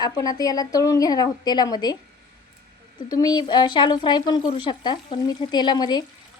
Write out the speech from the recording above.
आपण आता याला तळून घेणार आहोत तेलामध्ये. तर तुम्ही शालो फ्राय पण करू शकता, पण मी इथं तेलामध्ये.